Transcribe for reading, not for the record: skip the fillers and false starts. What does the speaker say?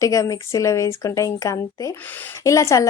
మిక్సీలో వేసుకుంటే ఇంకా అంతే. ఇలా చల్ల.